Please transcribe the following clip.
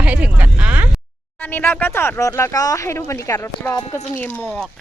ให้ถึงกันนะ ตอนนี้เราก็จอดรถแล้วก็ให้ดูบรรยากาศรอบๆ ก็จะมีหมอก